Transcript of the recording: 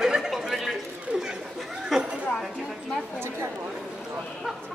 Publicly.